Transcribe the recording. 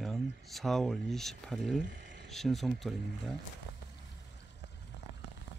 4월 28일 신송돌입니다.